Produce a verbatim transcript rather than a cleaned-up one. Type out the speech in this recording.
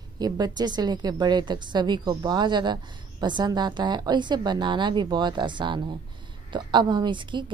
ये बच्चे से लेकर बड़े तक सभी को बहुत ज़्यादा पसंद आता है और इसे बनाना भी बहुत आसान है। तो अब हम इसकी।